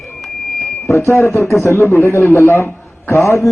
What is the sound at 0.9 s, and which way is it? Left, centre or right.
Speech, left.